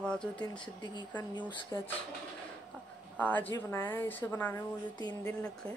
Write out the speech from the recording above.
नवाजुद्दीन सिद्दीकी का new sketch आज ही बनाया है। इसे बनाने में मुझे 3 दिन लग गए।